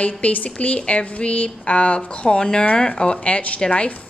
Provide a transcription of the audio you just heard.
Basically every corner or edge that I